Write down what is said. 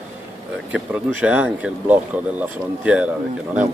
Che produce anche il blocco della frontiera, perché non è un